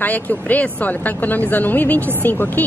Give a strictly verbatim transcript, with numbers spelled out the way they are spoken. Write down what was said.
Cai aqui o preço, olha, tá economizando um e vinte e cinco aqui.